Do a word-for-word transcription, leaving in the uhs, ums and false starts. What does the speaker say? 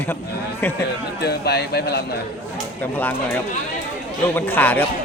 ครับ เจอเจอใบใบพลังหน่อย เติมพลังหน่อยครับ ลูกมันขาดครับ